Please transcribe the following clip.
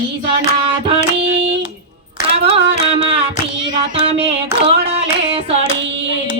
બીજના ધણી, આવો રામા પીર, તમે ઘોડલે સડી.